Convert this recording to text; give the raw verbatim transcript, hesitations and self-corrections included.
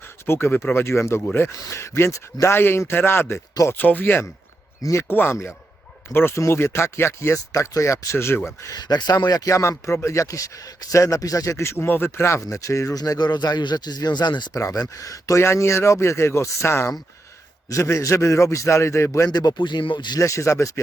Spółkę wyprowadziłem do góry, więc daję im te rady, to, co wiem. Nie kłamię. Po prostu mówię tak, jak jest, tak, co ja przeżyłem. Tak samo jak ja mam jakieś, chcę napisać jakieś umowy prawne, czyli różnego rodzaju rzeczy związane z prawem, to ja nie robię tego sam, żeby, żeby robić dalej te błędy, bo później źle się zabezpieczę.